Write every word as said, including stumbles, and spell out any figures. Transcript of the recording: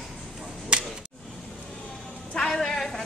Tyler, I found.